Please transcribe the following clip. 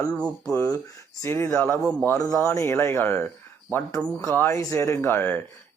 உப்பு, சிறிதளவு மருதாணி இலைகள் மற்றும் காய் சேருங்கள்.